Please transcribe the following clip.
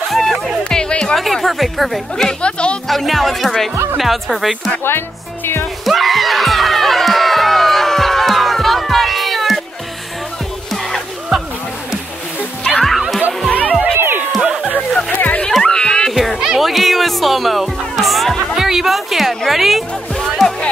Hey, wait. Okay, perfect, perfect. Okay, let's all. Oh, now it's perfect. Now it's perfect. 1, 2. Here, we'll get you a slow-mo. Here, you both can. Ready? Okay.